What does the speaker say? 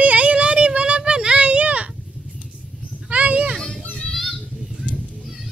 Ayo lari balapan, ayo. Ayo.